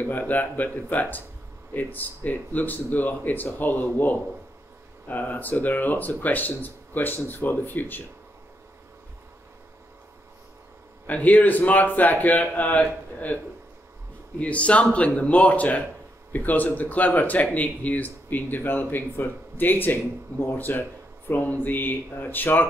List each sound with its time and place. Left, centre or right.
0.0 s speech: left
11.1 s speech: left
14.4 s speech: centre